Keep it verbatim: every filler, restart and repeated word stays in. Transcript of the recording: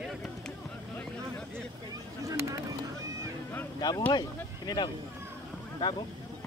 डाबू है कि नहीं डाबू? डाबू।